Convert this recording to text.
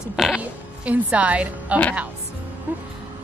To be inside of the house.